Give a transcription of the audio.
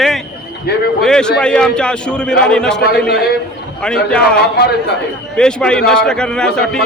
पेशवाई आमच्या शूरवीरांनी नष्ट केली आणि त्या पेशवाई नष्ट करण्यासाठी.